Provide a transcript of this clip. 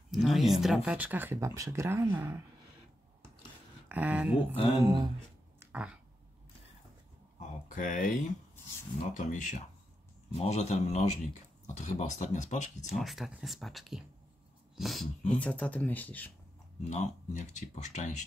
No i zdrapeczka chyba przegrana. N, W, N. A. Okej. No to misia. Może ten mnożnik. A to chyba ostatnia z paczki, co? Ostatnia z paczki. I co to ty myślisz? No, niech ci poszczęści.